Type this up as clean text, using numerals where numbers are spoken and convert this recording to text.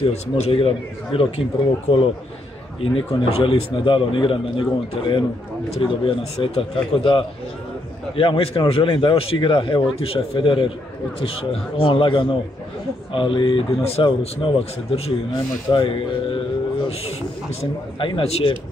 Može igrati bilo kim prvo kolo i niko ne želi s Nadalom igrati na njegovom terenu u tri dobijena seta, tako da ja mu iskreno želim da još igra, evo otišao je Federer, otišao on lagano, ali Dinosaurus Novak se drži, nema taj još, mislim, a inače.